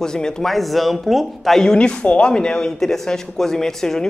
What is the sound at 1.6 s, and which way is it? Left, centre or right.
A man's voice, centre.